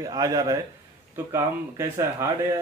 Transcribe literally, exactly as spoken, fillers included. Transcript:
आ जा रहा है, तो काम कैसा है, हार्ड है?